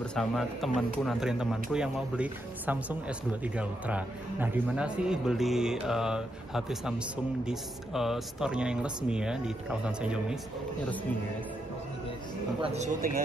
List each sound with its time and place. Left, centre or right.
0.0 s speech: centre
12.6 s speech: right